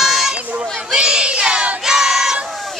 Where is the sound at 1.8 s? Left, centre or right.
Centre.